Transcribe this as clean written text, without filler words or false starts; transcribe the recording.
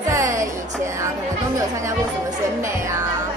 在以前啊，可能都没有参加过什么选美啊。